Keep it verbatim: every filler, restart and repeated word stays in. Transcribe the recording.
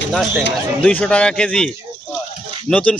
দুইশো টাকা কেজি। নতুন।